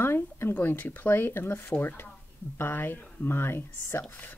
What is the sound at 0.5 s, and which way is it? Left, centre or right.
Speech, left.